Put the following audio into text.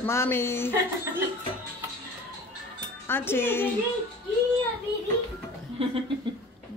Mommy. Auntie. Yeah, baby.